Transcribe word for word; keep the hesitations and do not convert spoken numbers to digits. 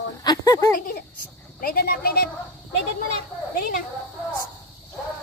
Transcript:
Play dead na, play dead. Play dead muna. Dali na.